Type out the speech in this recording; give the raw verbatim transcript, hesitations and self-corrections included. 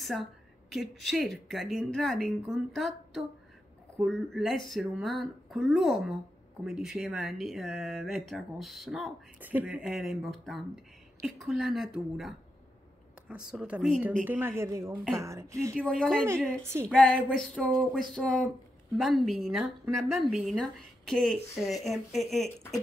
Che cerca di entrare in contatto con l'essere umano, con l'uomo, come diceva eh, Vetrakos, no? Sì. Che era importante, e con la natura. Quindi, Assolutamente, è un tema che ricompare. Eh, ti, ti voglio Come? leggere Sì. eh, questo, questo bambina, una bambina che eh, è, è, è, è